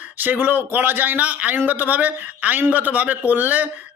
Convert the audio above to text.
সেগুলো করা যায় না আইনগতভাবে। আইনগতভাবে করলে।